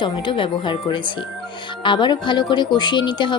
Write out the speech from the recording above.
Tomato ব্যবহার করেছি। আবারও ভালো করে কষিয়ে নিতে হবে।